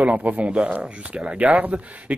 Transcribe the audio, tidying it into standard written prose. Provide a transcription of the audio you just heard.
En profondeur jusqu'à la garde. Et